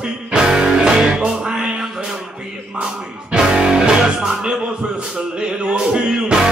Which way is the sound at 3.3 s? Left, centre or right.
Right.